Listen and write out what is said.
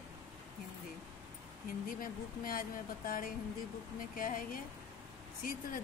हिंदी। हिंदी में बुक में आज मैं बता रही हूँ, हिंदी बुक में क्या है ये चित्र।